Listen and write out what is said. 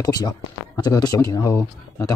脱皮啊，这个都小问题，然后待。